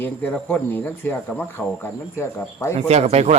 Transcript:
องแต่ละคนนี่ลางเทื่อก็มาเข้ากันลางเทื่อก็ไป ลางเทื่อก็ไปคนละ